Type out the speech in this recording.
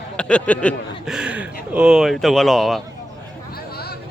โอ้ยแต่หัวหล่อว่ะ